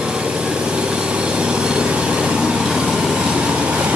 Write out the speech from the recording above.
(no speech)